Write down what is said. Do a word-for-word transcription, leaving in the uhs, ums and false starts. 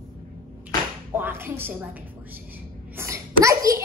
Oh, I can't say Black Air Forces. Nike.